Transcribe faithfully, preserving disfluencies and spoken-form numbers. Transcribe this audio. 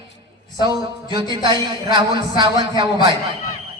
सौ ज्योतिताई राहुल सावंत ह्या उभा आहेत.